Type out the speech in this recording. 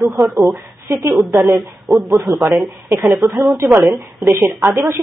জাদুঘর ও স্মৃতি উদ্যানের উদ্বোধন করেন। এখানে প্রধানমন্ত্রী বলেন, দেশের আদিবাসী।